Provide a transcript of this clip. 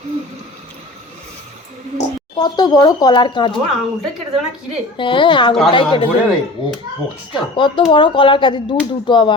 কত বড় কলার কাঁদি। আমার আঙুলটা কেটে দেবে না কি রে? হ্যাঁ, আঙুলটাই কেটে দেবে। কত বড় কলার কাঁদি, দুটো আবার।